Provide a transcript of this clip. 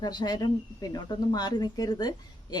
കർഷകരും പിന്നോട്ടൊന്നും മാറി നിൽക്കരുത്.